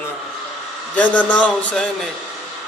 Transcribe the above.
جیندا ناں حسین ہے۔